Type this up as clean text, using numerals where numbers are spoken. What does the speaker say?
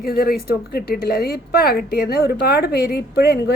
ഇത് റീസ്റ്റോക്ക് കിട്ടിയിട്ടില്ല. അത് ഇപ്പോഴാണ് കിട്ടിയത്. ഒരുപാട് പേര് ഇപ്പോഴും.